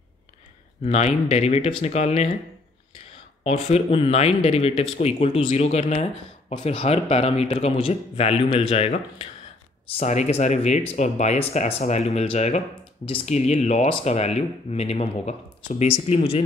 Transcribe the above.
9 derivatives निकालने हैं और फिर उन 9 डेरिवेटिव्स को इक्वल टू 0 करना है और फिर हर पैरामीटर का मुझे वैल्यू मिल जाएगा, सारे के सारे वेट्स और बायस का ऐसा वैल्यू मिल जाएगा जिसके लिए लॉस का वैल्यू मिनिमम होगा। सो बेसिकली मुझे